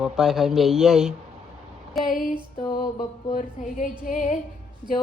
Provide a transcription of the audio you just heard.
પપ્પાએ ખાઈને બેહી ગયા. ગાઈસ, તો બપોર થઈ ગઈ છે. જો.